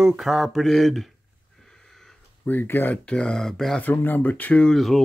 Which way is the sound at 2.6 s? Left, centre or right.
Left.